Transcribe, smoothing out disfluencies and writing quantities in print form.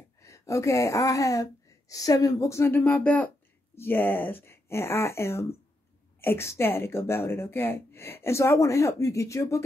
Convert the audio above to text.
Okay, I have 7 books under my belt. Yes, and I am ecstatic about it, okay? And so I want to help you get your book.